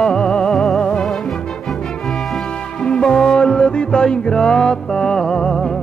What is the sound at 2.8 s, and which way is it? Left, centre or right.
Music, centre.